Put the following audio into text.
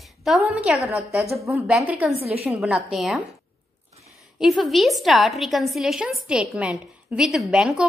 तब हमें क्या करना होता है जब हम बैंक रिकंसिलिएशन बनाते हैं, if we start reconciliation statement with bank.